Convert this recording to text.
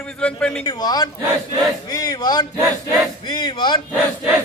Vigilance pending. We want justice. We want justice. We want justice.